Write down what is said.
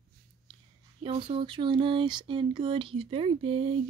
He also looks really nice and good. He's very big.